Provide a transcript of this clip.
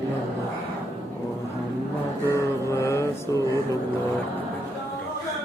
മുഹമ്മദുർ റസൂലുള്ളാഹ്.